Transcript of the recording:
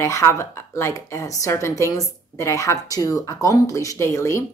I have like certain things that I have to accomplish daily.